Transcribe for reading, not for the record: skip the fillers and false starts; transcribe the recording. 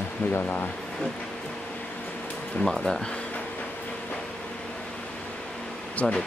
Bây giờ là tôi mở ra. Rồi để.